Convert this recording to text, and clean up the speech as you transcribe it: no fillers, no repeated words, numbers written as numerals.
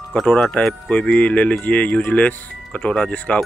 कटोरा टाइप कोई भी ले लीजिए, यूजलेस कटोरा जिसका।